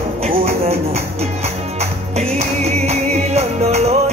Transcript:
Awukholana.